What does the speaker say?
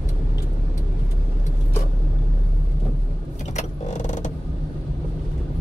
(no speech)